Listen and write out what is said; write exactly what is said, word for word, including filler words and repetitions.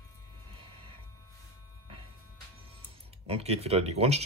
Und geht wieder in die Grundstellung.